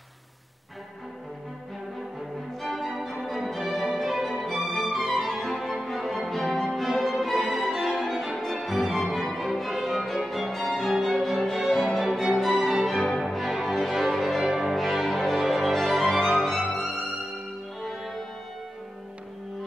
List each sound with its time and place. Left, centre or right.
2.6 s music: centre
7.0 s violin: centre
8.4 s music: centre